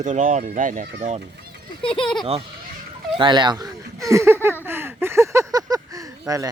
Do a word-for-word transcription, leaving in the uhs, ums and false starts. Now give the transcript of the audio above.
ตัวรอนี่ได้แหละตัวรอนี่ เนาะ ได้แล้ว ได้แล้ว.